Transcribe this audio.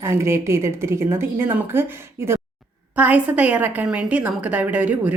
Great ചെയ്തെടുത്തിരിക്കുന്നത്. ഇനി നമുക്ക് ഇത് പായസം തയ്യാറാക്കാൻ വേണ്ടി നമുക്കിതാ ഇവിടെ ഒരു